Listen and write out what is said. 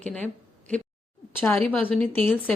की नाही, हे चारी बाजूनी तेल.